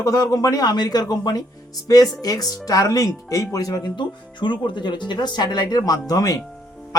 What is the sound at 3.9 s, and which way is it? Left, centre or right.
Speech, left.